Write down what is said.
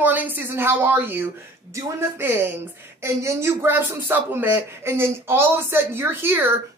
Morning, Susan, how are you? Doing the things. And then you grab some supplement, and then all of a sudden you're here.